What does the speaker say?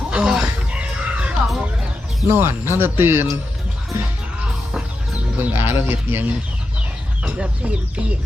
โอ้ย นอนท่านจะตื่น เบิ่งอาเราเห็ดหยัง แบบปีนปี